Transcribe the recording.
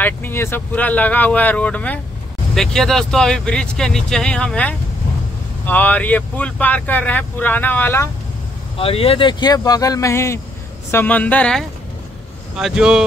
Lightning ये सब पूरा लगा हुआ है रोड में। देखिए दोस्तों अभी ब्रिज के नीचे ही हम हैं और ये पुल पार कर रहे हैं पुराना वाला। और ये देखिए बगल में ही समंदर है और जो।